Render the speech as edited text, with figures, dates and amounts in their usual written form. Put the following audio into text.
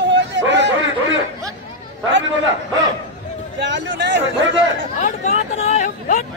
थोड़ी थोड़ी थोड़ी सामने बोला। चालू नहीं। छोड़ दे। बात ना।